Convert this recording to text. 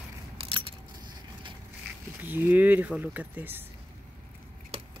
Beautiful, look at this.